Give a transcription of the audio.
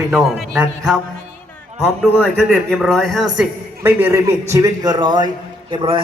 พี่น้องนะครับ พร้อมด้วยเครื่องดื่ม M150 ไม่มีลิมิตชีวิตเกินร้อย M150